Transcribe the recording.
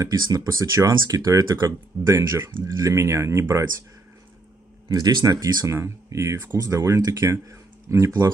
Написано по-сычуански, то это как danger для меня, не брать. Здесь написано, и вкус довольно-таки неплохой.